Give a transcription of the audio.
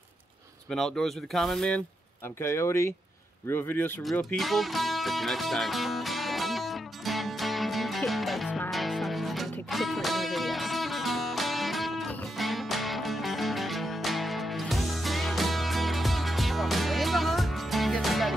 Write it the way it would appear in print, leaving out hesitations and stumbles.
It's been Outdoors with the Common Man. I'm Coyote. Real videos for real people. Catch you next time. Okay, that's my son's gonna take a picture in the video. Land the hunt, you got to.